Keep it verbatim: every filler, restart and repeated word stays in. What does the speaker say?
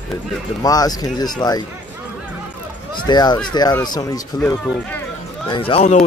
The, the, the mods can just like stay out, stay out of some of these political things. I don't know.